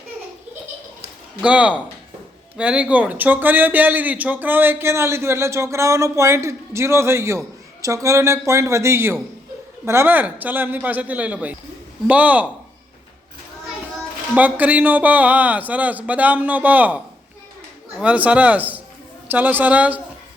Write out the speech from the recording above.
ગ. Very good. છોકરીઓ બે લીધી, છોકરાઓ એકે ના લીધું, એટલે છોકરાઓનો પોઈન્ટ 0 થઈ ગયો, છોકરીઓનો એક પોઈન્ટ વધી ગયો. બરાબર? ચલો, એમની પાસેથી લઈ લો ભાઈ. બ, બકરીનો બ. હા, સરસ. બદામનો બ. હવે સરસ. ચલો, સરસ.